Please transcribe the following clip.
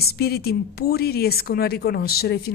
Spiriti impuri riescono a riconoscere fino